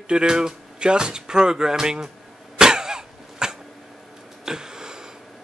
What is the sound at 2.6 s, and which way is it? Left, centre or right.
Cough, centre.